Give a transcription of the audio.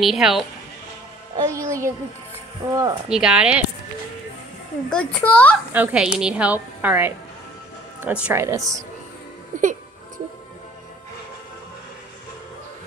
Need help? You got it? Okay, you need help? All right. Let's try this.